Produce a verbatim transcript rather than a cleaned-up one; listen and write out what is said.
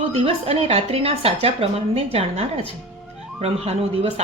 દિવસ અને રાત્રિના સાચા પ્રમાણને જાણનારા છે. બ્રહ્માનો દિવસ.